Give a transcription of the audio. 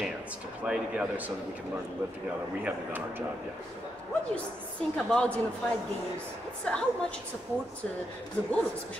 Chance to play together so that we can learn to live together. We haven't done our job yet. What do you think about the Unified Games? How much it supports the goal of Special